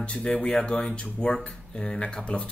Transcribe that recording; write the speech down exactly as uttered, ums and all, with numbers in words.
Today we are going to work in a couple of